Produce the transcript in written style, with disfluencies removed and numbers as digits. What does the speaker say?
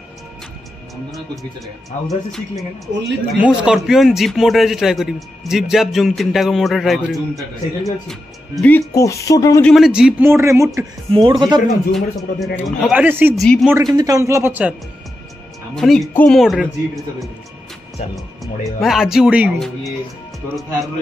हम दोनों कुछ भी चलेगा। हाँ, उधर से सीख लेंगे ना। ମୁଁ ସ୍କର୍ପିଓନ ଜିପ୍ ମୋଡରେ ଆଜି ଟ୍ରାଏ କରିବି। ଜିପ୍ ଜାପ୍ ଜୁମ୍ ତିନିଟାକ ମୋଡରେ ଟ୍ରାଏ କରିବି। ଜୁମ୍ ଟା। ସେଇଥିରେ ବି ଅଛି। ବି କୋଷ ଟାଣୁଛି ମାନେ ଜିପ୍ ମୋଡରେ। ମୁଁ ମୋଡ କଥା। ଜୁମ୍ରେ ସବୁଠୁ ଅଧିକ ଟାଣିବ। ଆରେ, ସେଇ ଜିପ୍ ମୋଡରେ କେମିତି ଟାଣୁଥିଲା ପଚାର, ମାନେ ଇକୋ ମୋଡରେ। ଜିପ୍ରେ ଚଲେଇବୁ। ଚାଲ ମଡେଇବା। ଭାଇ, ଆଜି ଉଡେଇବି। ଆଉ ଇଏ ତୋର ଥାର।